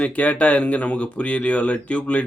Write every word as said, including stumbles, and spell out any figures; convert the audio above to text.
கேட்டால் எங்கே நமக்கு புரியலையோ, இல்லை டியூப்லைட்.